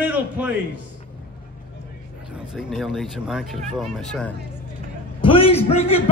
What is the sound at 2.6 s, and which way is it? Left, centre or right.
Speech, centre.